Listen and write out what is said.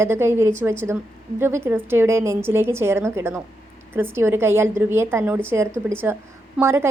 ഇടതുകൈ വിരിച്ചു വെച്ചതും ധ്രുവി ക്രിസ്റ്റയുടെ നെഞ്ചിലേക്ക് ചേർന്നു കിടന്നു. ക്രിസ്റ്റി ഒരു കൈയാൽ ധ്രുവിയെ തന്നോട് ചേർത്തു പിടിച്ച് മറു.